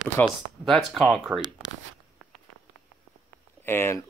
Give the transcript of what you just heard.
Because that's concrete. And